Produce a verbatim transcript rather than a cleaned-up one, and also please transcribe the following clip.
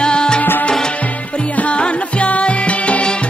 Baryahaan nafyaay.